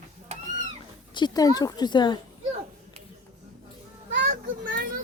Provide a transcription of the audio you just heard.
Cidden çok güzel.